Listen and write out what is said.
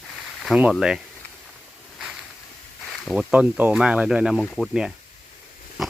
ทั้งหมดเลย โอ้ต้นโตมากแล้วด้วยนะมังคุดเนี่ย